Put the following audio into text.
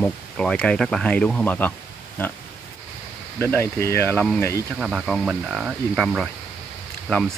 Một loại cây rất là hay đúng không bà con? Đó. Đến đây thì Lâm nghĩ chắc là bà con mình đã yên tâm rồi. Lâm.